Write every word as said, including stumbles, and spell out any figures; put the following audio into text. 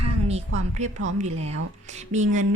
างมีความเพียบพร้อมอยู่แล้ว มีเงิน